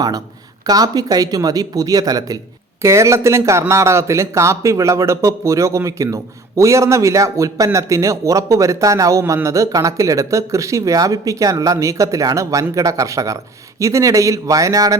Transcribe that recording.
ആണ്. കാപ്പി കയറ്റുമതി പുതിയ തലത്തിൽ. കേരളത്തിലും കർണാടകത്തിലും കാപ്പി വിളവെടുപ്പ് പുരോഗമിക്കുന്നു. ഉയർന്ന വില ഉൽപ്പന്നത്തിന് ഉറപ്പുവരുത്താനാവുമെന്നത് കണക്കിലെടുത്ത് കൃഷി വ്യാപിപ്പിക്കാനുള്ള നീക്കത്തിലാണ് വൻകിട കർഷകർ. ഇതിനിടയിൽ വയനാടൻ.